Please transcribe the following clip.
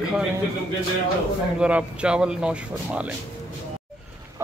खा रहे हैं हम, ज़रा आप चावल नोश फरमा लें।